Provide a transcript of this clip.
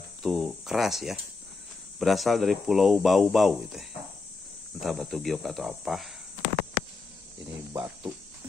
Batu keras ya. Berasal dari Pulau Bau-Bau gitu ya. Entah batu giok atau apa. Ini batu.